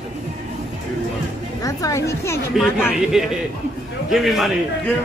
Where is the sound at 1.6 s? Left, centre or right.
Centre.